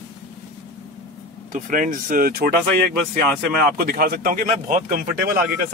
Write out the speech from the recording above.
तो फ्रेंड्स छोटा सा ही एक बस यहाँ से मैं आपको दिखा सकता हूँ कि मैं बहुत कंफर्टेबल आगे का।